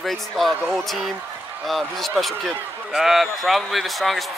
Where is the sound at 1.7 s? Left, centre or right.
Centre.